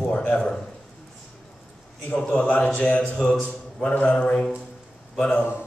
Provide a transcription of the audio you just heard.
Ever. He gonna throw a lot of jabs, hooks, run around the ring, but.